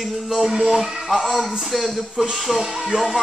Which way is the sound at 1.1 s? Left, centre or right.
Centre.